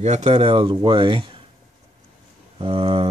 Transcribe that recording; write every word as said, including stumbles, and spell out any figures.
Got that out of the way. Uh,